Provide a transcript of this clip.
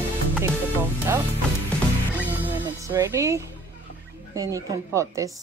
Take the bulbs out, and then when it's ready, then you can put this.